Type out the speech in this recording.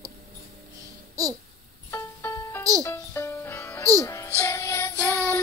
E. E. E.